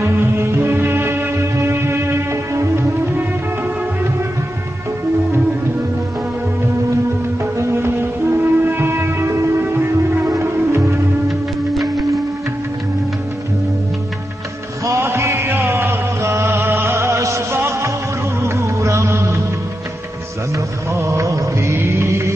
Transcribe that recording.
خواهی آتش با غرورم زن و خواهی.